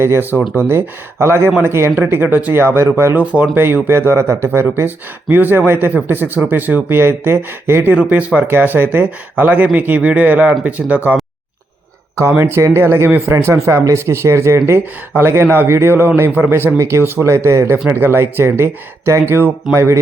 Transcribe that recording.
చేస్తూ ఉంటుంది. అలాగే మనకి ఎంట్రీ టికెట్ వచ్చి 50 రూపాయలు, ఫోన్పే, యూపీఐ ద్వారా 35 రూపీస్, మ్యూజియం అయితే 56 రూపీస్, యూపీఐ అయితే 80 rupees for cash అయితే. అలాగే మీకు ఈ వీడియో ఎలా అనిపించిందో కామెంట్ చేయండి. అలాగే మీ ఫ్రెండ్స్ అండ్ ఫ్యామిలీస్కి షేర్ చేయండి. అలాగే నా వీడియోలో ఉన్న ఇన్ఫర్మేషన్ మీకు యూస్ఫుల్ అయితే డెఫినెట్గా లైక్ చేయండి. Thank you my video.